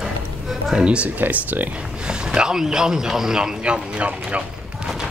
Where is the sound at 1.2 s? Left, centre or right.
Right.